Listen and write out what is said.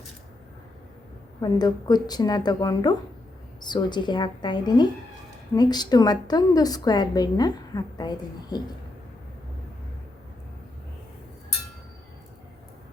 ಒಂದು ಕುಚ್ಚನ್ನ ತಗೊಂಡು ಸೂಜಿಗೆ ಹಾಕ್ತಾಯಿದ್ದೀನಿ. ನೆಕ್ಸ್ಟು ಮತ್ತೊಂದು ಸ್ಕ್ವೇರ್ ಬೀಡನ್ನ ಹಾಕ್ತಾಯಿದ್ದೀನಿ ಹೀಗೆ.